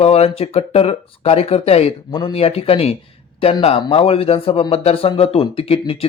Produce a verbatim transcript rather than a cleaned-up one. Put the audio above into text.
पवारांचे कट्टर कार्यकर्ते आहेत, म्हणून या ठिकाणी त्यांना मावळ विधानसभा मतदारसंघातून तिकीट निश्चित.